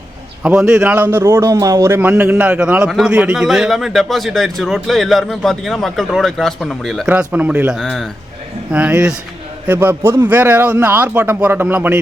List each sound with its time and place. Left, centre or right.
0.4 s a man's voice: centre; by 1.9 s right
1.9 s a man's voice: right; by 7.1 s centre
7.3 s a man's voice: centre
7.8 s a man's voice: centre
8.7 s a man's voice: centre